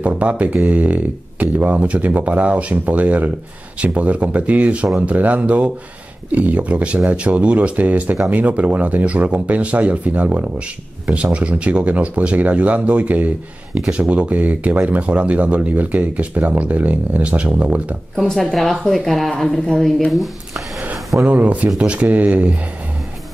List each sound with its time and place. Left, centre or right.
0.0 s speech: right
18.1 s speech: centre
20.1 s a sound: centre
21.3 s speech: right